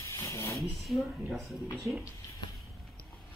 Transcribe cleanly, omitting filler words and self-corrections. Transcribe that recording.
Bravissima, rilassati così.